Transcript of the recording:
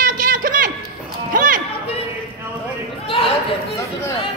Out, get out, come on. Come on.